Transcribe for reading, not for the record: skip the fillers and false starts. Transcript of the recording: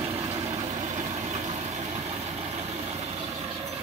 (no speech)